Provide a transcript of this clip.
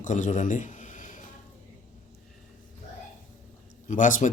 ముక్కలు చూడండి. బాస్మతి.